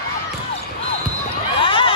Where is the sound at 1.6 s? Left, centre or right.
Centre.